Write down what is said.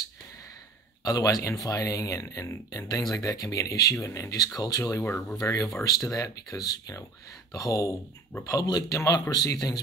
Otherwise, infighting and things like that can be an issue, and just culturally we're very averse to that because, you know, the whole republic democracy thing's